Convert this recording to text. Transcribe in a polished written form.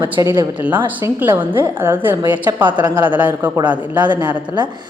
செடியில் விட்டுடலாம். சிங்கில் வந்து அதாவது நம்ம எச்ச பாத்திரங்கள் அதெல்லாம் இருக்கக்கூடாது. இல்லாத நேரத்தில்.